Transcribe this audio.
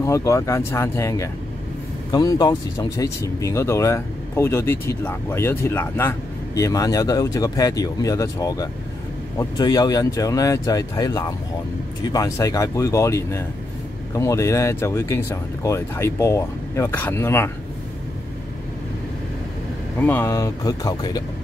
開過一間餐廳嘅。咁當時仲喺前邊嗰度咧鋪咗啲鐵欄，圍咗鐵欄啦。夜晚有得好似個 patio 咁有得坐嘅。我最有印象咧就係睇南韓主辦世界盃嗰年咧，咁我哋咧就會經常過嚟睇波啊，因為近啊嘛。咁啊，佢求其都。